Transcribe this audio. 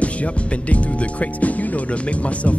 Up and dig through the crates, you know, to make myself.